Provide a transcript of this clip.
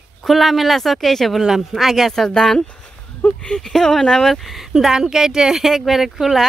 খোলা মেলা চকে এসে বললাম আগে আসার ধান, এখন আবার ধান কেটে একবারে খোলা।